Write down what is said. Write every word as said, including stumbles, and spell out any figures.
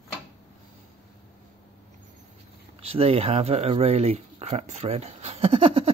So there you have it, a really crap thread.